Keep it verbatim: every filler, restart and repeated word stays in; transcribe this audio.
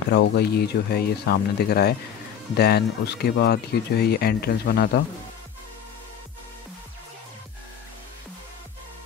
रहा होगा ये जो है ये सामने दिख रहा है। Then उसके बाद ये जो है ये एंट्रेंस बना था।